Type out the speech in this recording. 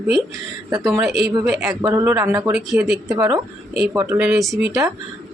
তা তোমরা এইভাবে একবার হলেও রান্না করে খেয়ে দেখতে পারো এই পটলের রেসিপিটা।